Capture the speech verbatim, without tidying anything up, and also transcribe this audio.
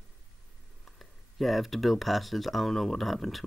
Yeah, if the bill passes, I don't know what happened to